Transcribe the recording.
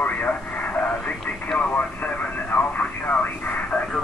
Victor Kilowatt 7 Alpha Charlie. Good.